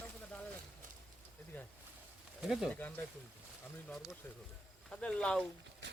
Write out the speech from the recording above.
ঠিক আছে। আমি নড়বো শেষ হবে। লাউ।